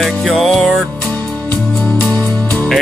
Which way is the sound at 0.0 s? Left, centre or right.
Centre.